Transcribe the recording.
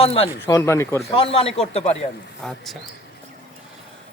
সম্মানী করবেন। সম্মানী করতে পারি আমি। আচ্ছা।